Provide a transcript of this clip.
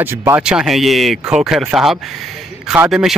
बादशाह हैं ये खोखर साहब। खादिम।